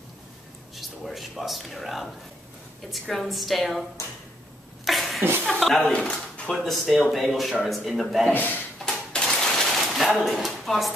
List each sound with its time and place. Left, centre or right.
0.7 s speech: centre
4.8 s a sound: centre
5.5 s speech: centre
5.8 s speech: centre
6.5 s speech: centre
8.3 s speech: left
9.1 s typewriter: centre
9.8 s a sound: centre